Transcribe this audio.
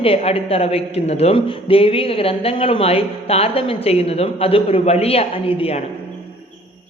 അടിത്തറ വയ്ക്കുന്നതും ദൈവിക ഗ്രന്ഥങ്ങളുമായി താരതമ്യം ചെയ്യുന്നതും അത് ഒരു വലിയ അനീതിയാണ്.